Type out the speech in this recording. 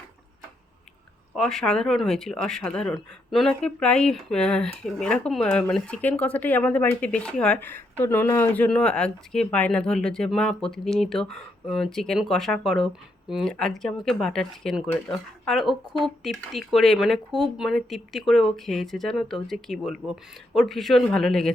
অসাধারণ হয়েছিল, অসাধারণ। নোনাকে প্রায় এরকম মানে চিকেন কষাটাই আমাদের বাড়িতে বেশি হয়। তো নোনা ওই জন্য আজকে বায়না ধরলো যে মা প্রতিদিনই তো চিকেন কষা করো, আজকে আমাকে বাটার চিকেন করে দাও। আর ও খুব তৃপ্তি করে, মানে খুব মানে তৃপ্তি করে ও খেয়েছে, জানো তো, যে কী বলবো, ওর ভীষণ ভালো লেগেছে।